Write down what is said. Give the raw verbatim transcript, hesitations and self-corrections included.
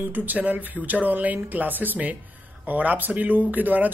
YouTube channel future online classes में। और आप सभी लोगों के द्वारा।